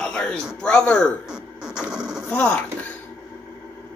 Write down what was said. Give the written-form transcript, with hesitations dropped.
Brother's brother. Fuck.